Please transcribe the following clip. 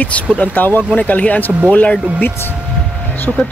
Beach pud ang tawag mo na kalihian sa bollard ug beach. So.